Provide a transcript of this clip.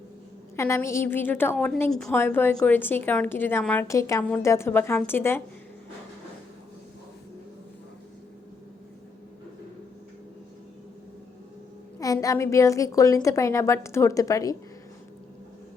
And আমি এই ভিডিওটা অনেক ভয় ভয় করেছি, কারণ কি যদি আমাকে কামড় দেয় অথবা খামচি দেয়। অ্যান্ড আমি বিড়ালকে কোলে নিতে পারি না, বাট ধরতে পারি।